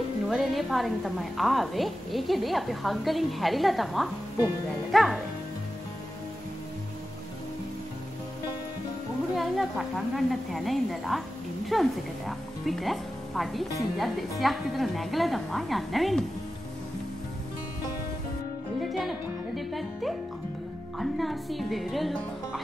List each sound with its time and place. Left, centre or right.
0.3 s a woman's voice: centre
9.4 s a woman's voice: centre
18.8 s music: centre
21.0 s a woman's voice: centre